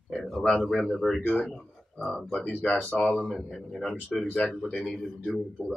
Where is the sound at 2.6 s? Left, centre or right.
Left.